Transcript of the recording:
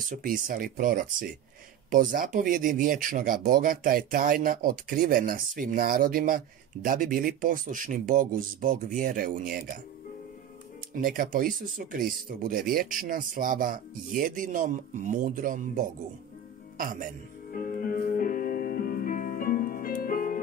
Su pisali proroci. Po zapovjedi vječnoga Boga ta je tajna otkrivena svim narodima da bi bili poslušni Bogu zbog vjere u njega. Neka po Isusu Kristu bude vječna slava jedinom mudrom Bogu. Amen.